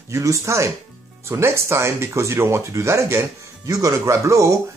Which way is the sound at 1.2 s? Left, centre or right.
Right.